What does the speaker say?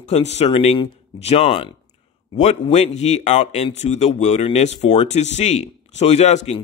Concerning John. What went ye out into the wilderness for to see? So he's asking,